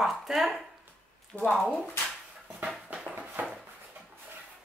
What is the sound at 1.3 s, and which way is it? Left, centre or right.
Speech, left.